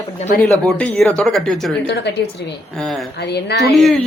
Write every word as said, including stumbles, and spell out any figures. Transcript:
இந்த மாதிரி துணியில போட்டு ஈரத்தோட கட்டி வச்சிருவீங்க. ஈரத்தோட கட்டி வச்சிருவேன். ஆ. அது என்ன? துணி.